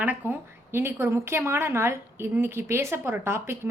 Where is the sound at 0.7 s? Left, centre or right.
Right.